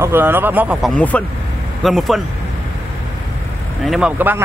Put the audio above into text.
Nó móp vào khoảng 1 phân, gần 1 phân. Đấy, nếu mà các bác.